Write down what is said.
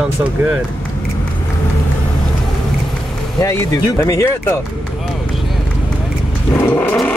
Sounds so good. Yeah, you do. Let me hear it though. Oh shit.